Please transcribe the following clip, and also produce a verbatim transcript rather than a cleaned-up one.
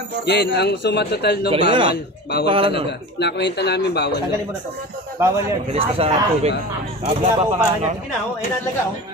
Jen, ang suma total nung Galing na. bawal. Bawal Pangalan talaga. Nakwenta namin bawal. Tanggalin mo na to. Bawal yan. Bilis na sa tubig. Sige na, paupahan niya. Sige na, oh. Ayun ang daga, oh.